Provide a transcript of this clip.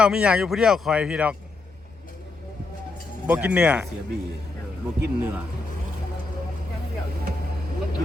มีอยากอยู่ผู้เดียวคอยพี่ดอก บ่กินเนื้อ เสียบีบ่กินเนื้อ.